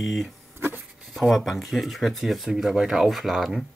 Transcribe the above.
Die Powerbank hier, ich werde sie jetzt wieder weiter aufladen.